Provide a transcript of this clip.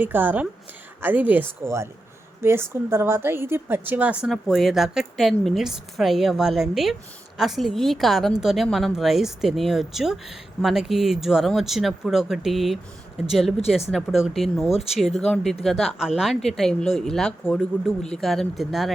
కారం అది వేసుకోవాలి. వేసుకున్న తర్వాత ఇది పచ్చివాసన పోయేదాకా 10 మినిట్స్ ఫ్రై అవ్వాలండి. అసలు ఈ కారంతోనే మనం రైస్ తినేయచ్చు. మనకి జ్వరం వచ్చినప్పుడు ఒకటి, జలుబు చేసినప్పుడు ఒకటి, నోరు చేదుగా ఉంటుంది కదా, అలాంటి టైంలో ఇలా కోడిగుడ్డు ఉల్లికారం తిన్నారంటే.